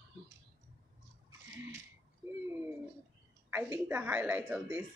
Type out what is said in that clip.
I think the highlight of this